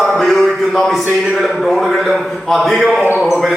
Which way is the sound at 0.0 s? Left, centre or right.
Centre.